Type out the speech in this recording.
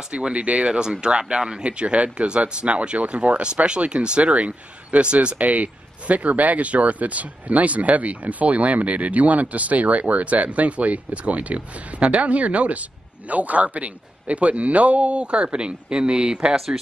Gusty, windy day that doesn't drop down and hit your head, because that's not what you're looking for, especially considering this is a thicker baggage door that's nice and heavy and fully laminated. You want it to stay right where it's at, and thankfully it's going to. Now down here, notice, no carpeting. They put no carpeting in the pass-through.